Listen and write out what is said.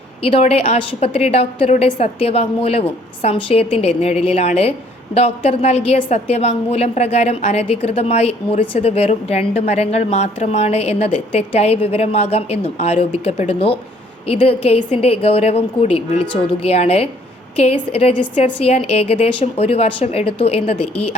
ഇതോടെ ആശുപത്രി ഡോക്ടറുടെ സത്യവാങ്മൂലവും സംശയത്തിന്റെ നിഴലിലാണ്. ഡോക്ടർ നൽകിയ സത്യവാങ്മൂലം പ്രകാരം അനധികൃതമായി മുറിച്ചത് വെറും രണ്ട് മരങ്ങൾ മാത്രമാണ് എന്നത് തെറ്റായ വിവരമാകാം എന്നും ആരോപിക്കപ്പെടുന്നു. ഇത് കേസിന്റെ ഗൗരവം കൂടി വിളിച്ചോതുകയാണ്. കേസ് രജിസ്റ്റർ ചെയ്യാൻ ഏകദേശം ഒരു വർഷം എടുത്തു എന്നത് ഈ